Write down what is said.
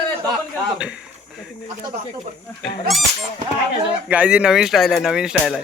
Guys, ही नवीन style आहे, नवीन style आहे.